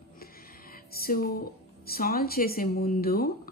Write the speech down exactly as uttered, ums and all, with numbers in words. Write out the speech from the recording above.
So solve చేసే ముందు.